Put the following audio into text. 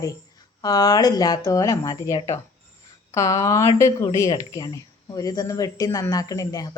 ആളില്ലാത്ത പോലെ മാതിരി കേട്ടോ. കാട് കൂടി കിടക്കുകയാണ്. ഒരിതൊന്നും വെട്ടി നന്നാക്കണില്ല.